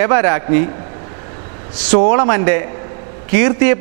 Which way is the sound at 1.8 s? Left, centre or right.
Centre.